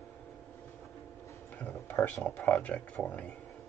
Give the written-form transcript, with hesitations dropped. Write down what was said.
Kind of a personal project for me.